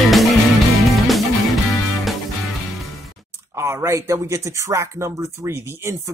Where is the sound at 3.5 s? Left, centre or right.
Right.